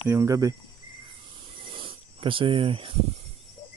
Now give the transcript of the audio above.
Ngayong gabi. Kasi.